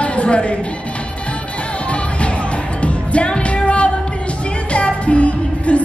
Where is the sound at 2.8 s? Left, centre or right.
Left.